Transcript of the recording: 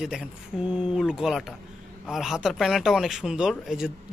যে দেখেন ফুল গলাটা, আর হাতার প্যানেলটাও অনেক সুন্দর। এই যে।